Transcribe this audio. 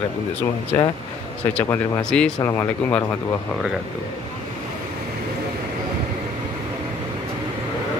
Untuk semua aja, saya ucapkan terima kasih. Assalamualaikum warahmatullahi wabarakatuh.